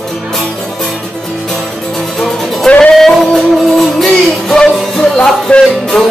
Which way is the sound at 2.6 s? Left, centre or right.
Centre.